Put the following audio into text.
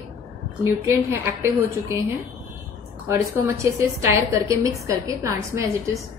Nutrient है active हो चुके हैं और इसको हम अच्छे से स्टायर करके मिक्स करके प्लांट्स में as it is.